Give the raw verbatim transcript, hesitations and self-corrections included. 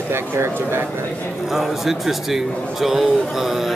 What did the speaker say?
That character background? Uh, it was interesting. Joel uh,